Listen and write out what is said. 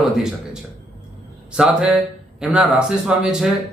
વધી શકે છે. સાથે એમના રાશિ સ્વામી છે.